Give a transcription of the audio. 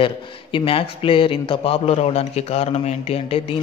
ఈ max player ఇంత popular అవడానికి కారణం ఏంటి అంటే దీని.